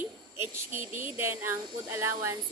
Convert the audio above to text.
HKD, then ang food allowance.